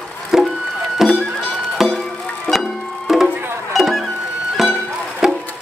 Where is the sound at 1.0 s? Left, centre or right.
Centre.